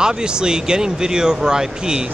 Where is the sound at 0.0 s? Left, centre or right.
Centre.